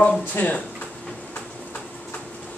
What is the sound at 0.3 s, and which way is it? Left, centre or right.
Speech, left.